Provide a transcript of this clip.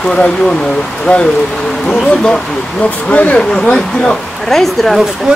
Района, но вскоре Райздрав. Но вскоре.